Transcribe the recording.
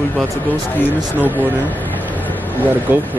We about to go skiing and snowboarding. We got a GoPro.